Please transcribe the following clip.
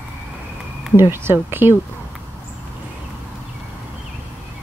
They're so cute.